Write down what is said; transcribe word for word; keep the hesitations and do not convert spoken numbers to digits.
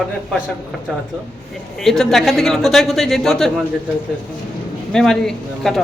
অনেক পয়সা খরচা হতো। এটা দেখাতে গেলে কোথায় কোথায় যেতে হতো? বর্ধমান যেতে হতো এখন। মেমারি কাটা।